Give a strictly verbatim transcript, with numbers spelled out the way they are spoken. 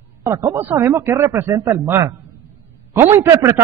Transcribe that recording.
Ahora, ¿cómo sabemos qué representa el mar? ¿Cómo interpretamos?